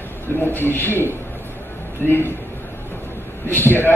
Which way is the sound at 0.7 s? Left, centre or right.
Left.